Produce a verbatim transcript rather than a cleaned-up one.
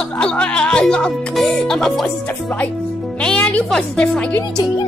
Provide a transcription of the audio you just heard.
I, I love, and my voice is different, right? Man, your voice is different. You need to, you